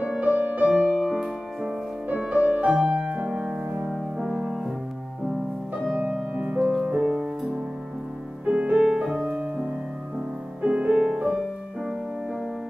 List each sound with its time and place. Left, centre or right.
0.2 s music: right
0.7 s music: centre
0.9 s music: centre
2.1 s music: right
2.7 s music: centre
3.8 s music: centre
6.3 s music: right
7.0 s music: centre
8.5 s music: right
11.3 s music: centre